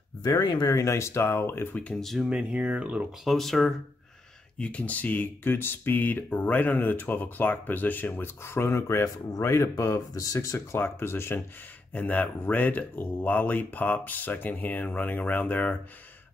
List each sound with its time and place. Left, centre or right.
0.2 s speech: left
0.7 s speech: left
1.8 s speech: centre
2.2 s speech: centre
3.3 s speech: centre
4.6 s speech: centre
8.5 s speech: left
10.8 s speech: left
11.9 s speech: left